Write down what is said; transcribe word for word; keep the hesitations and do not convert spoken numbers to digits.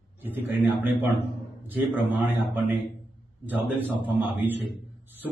જેથી કરીને આપણે પણ જે પ્રમાણે આપણને જવાબદારી સોંપવામાં આવી છે.